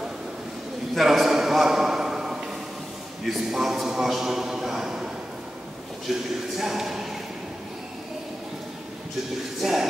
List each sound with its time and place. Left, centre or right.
0.9 s a sound: centre
3.3 s a man's voice: centre
9.6 s a man's voice: centre